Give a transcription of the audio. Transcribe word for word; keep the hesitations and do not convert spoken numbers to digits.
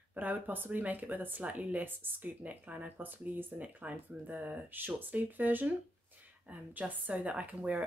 But I would possibly make it with a slightly less scoop neckline. I'd possibly use the neckline from the short-sleeved version, um, just so that I can wear it.